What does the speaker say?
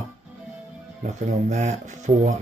Nothing on that. 4.